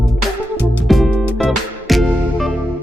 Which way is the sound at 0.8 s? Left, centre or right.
Centre.